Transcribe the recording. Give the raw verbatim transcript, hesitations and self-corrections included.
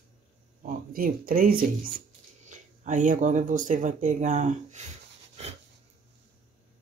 Ó, viu? Três vezes. Aí, agora, você vai pegar.